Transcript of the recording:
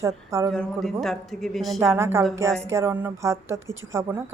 পালন করব। তার থেকে বেশি দানা কালকে আজকে আর অন্য ভাত টাত কিছু খাবো না।